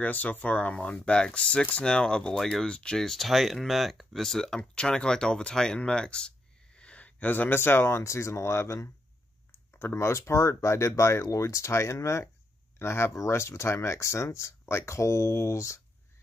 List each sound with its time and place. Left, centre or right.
0.0 s speech: left
3.0 s speech: centre
4.2 s speech: centre; by 8.0 s left
8.0 s speech: left
12.7 s speech: left